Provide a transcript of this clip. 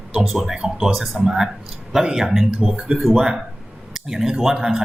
ตรงส่วนไหนของตัว SET Smart แล้วอีกอย่างหนึ่งก็คือว่า อย่างหนึงก็คือว่าทาง